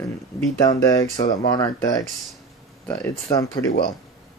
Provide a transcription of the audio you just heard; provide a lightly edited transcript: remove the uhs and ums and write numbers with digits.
Beatdown decks or the Monarch decks. It's done pretty well.